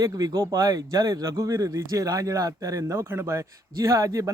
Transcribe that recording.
એક વીઘો પાય, જ્યારે રઘુવીર રીઝે રાંજણા ત્યારે નવખંડ પાય. જી હા, આજે.